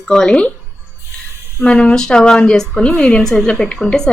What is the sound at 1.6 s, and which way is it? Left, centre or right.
A woman's voice, centre.